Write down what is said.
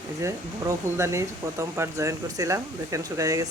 এই যে বড় ফুলদানির প্রথম পার্ট জয়েন করছিলাম, দেখেন শুকাইয়ে গেছে।